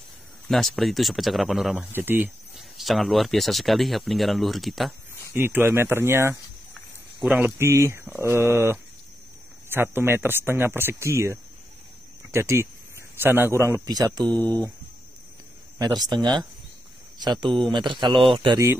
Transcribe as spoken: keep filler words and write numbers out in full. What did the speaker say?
Nah, seperti itu Sobat Cakra Panorama. Jadi sangat luar biasa sekali ya peninggalan leluhur kita. Ini dua meternya kurang lebih eh, satu meter setengah persegi ya. Jadi sana kurang lebih satu meter setengah, satu meter. Kalau dari